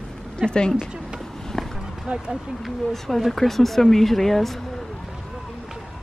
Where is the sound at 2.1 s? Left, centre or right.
Right.